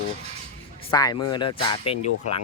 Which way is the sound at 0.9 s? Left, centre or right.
Centre.